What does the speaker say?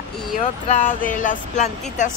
Y otra de las plantitas.